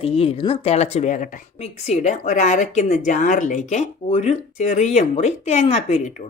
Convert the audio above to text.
തീയിരുന്ന് തിളച്ച് വേകട്ടെ. മിക്സിയുടെ ഒരരയ്ക്കുന്ന ജാറിലേക്ക് ഒരു ചെറിയ മുറി തേങ്ങാപ്പീര് ഇട്ട് കൊടുക്കും.